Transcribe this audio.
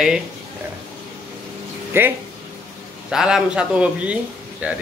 Oke, salam satu hobi dari.